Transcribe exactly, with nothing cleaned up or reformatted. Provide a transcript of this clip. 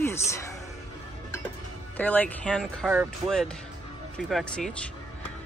These. They're like hand-carved wood, three bucks each.